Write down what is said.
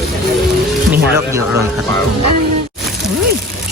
มีให้เลือกเยอะเลยค่ะทุกคน